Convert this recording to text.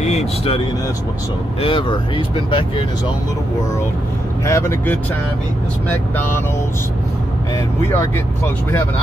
He ain't studying us whatsoever. He's been back here in his own little world, having a good time, eating his McDonald's, and we are getting close. We have an